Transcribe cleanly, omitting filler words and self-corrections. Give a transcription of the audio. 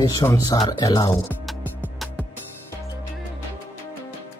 Donations are allowed.